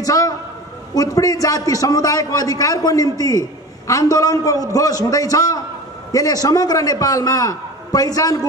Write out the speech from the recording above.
उत्पीडित जाति समुदायको अधिकारको निम्ति आन्दोलनको उद्घोष हुँदैछ। यसले समग्र नेपालमा पहिचानको।